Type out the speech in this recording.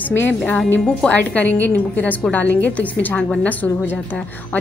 इसमें नींबू को ऐड करेंगे, नींबू के रस को डालेंगे तो इसमें झाग बनना शुरू हो जाता है। और